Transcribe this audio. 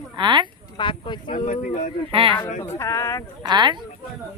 আর? বাকচু। হ্যাঁ। পালং শাক। আর?